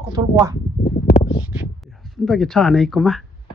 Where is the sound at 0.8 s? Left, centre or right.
Left.